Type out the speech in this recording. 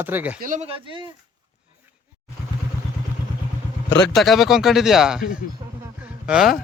ಜಾತ್ರೆಗೆ ರಗ್ ತಗೋಬೇಕು ಅನ್ಕೊಂಡಿದ್ಯಾ? ಹಾ.